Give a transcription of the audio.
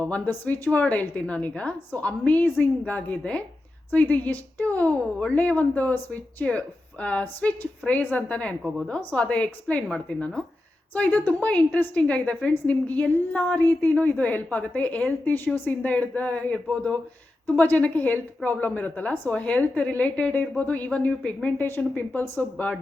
ಒಂದು switch word ಹೇಳ್ತೀನಿ ನಾನೀಗ. ಸೊ ಅಮೇಝಿಂಗ್ ಆಗಿದೆ. ಸೊ ಇದು ಎಷ್ಟು ಒಳ್ಳೆಯ ಒಂದು ಸ್ವಿಚ್ ಫ್ರೇಸ್ ಅಂತಲೇ ಅನ್ಕೋಬೋದು. ಸೊ ಅದೇ ಎಕ್ಸ್ಪ್ಲೈನ್ ಮಾಡ್ತೀನಿ ನಾನು. ಸೊ ಇದು ತುಂಬ ಇಂಟ್ರೆಸ್ಟಿಂಗ್ ಆಗಿದೆ ಫ್ರೆಂಡ್ಸ್. ನಿಮ್ಗೆ ಎಲ್ಲ ರೀತಿಯೂ ಇದು ಹೆಲ್ಪ್ ಆಗುತ್ತೆ. ಹೆಲ್ತ್ ಇಶ್ಯೂಸಿಂದ ಹಿಡ್ದು ಇರ್ಬೋದು, ತುಂಬ ಜನಕ್ಕೆ ಹೆಲ್ತ್ ಪ್ರಾಬ್ಲಮ್ ಇರುತ್ತಲ್ಲ, so health related ಇರ್ಬೋದು, ಈವನ್ ನೀವು ಪಿಗ್ಮೆಂಟೇಷನ್, ಪಿಂಪಲ್ಸು.